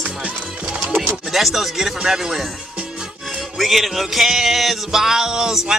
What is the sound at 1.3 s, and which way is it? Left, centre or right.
Music, centre.